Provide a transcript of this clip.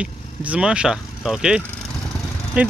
desmanchar, tá ok?